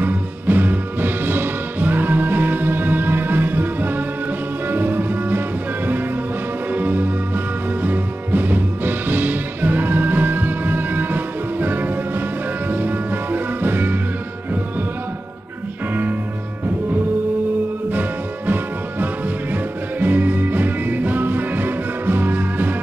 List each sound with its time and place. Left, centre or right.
0.0 s music: right
6.7 s music: right
15.9 s music: right
19.5 s music: right